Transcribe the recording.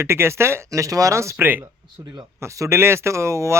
చెట్టుకేస్తే next వారం spray. సుడిలో. సుడిలో వేస్తే ఒక.